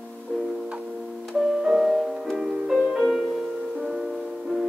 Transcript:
(no speech)